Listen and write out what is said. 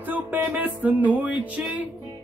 Muito bem esta noite.